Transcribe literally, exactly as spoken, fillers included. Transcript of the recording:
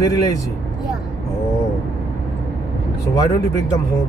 Very lazy. Yeah. Oh. So why don't you bring them home?